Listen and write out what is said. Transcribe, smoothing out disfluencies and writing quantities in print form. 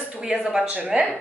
Testuję, zobaczymy.